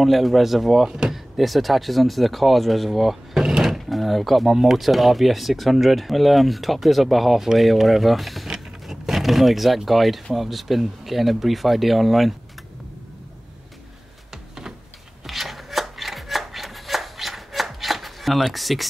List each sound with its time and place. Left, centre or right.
0.0 s speech: centre
0.8 s speech: right
1.1 s speech: centre
3.4 s drawer open or close: centre
3.7 s speech: centre
8.5 s a sound: centre
9.8 s speech: centre
15.2 s chopping: centre